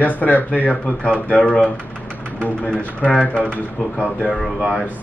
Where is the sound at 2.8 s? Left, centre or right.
Left.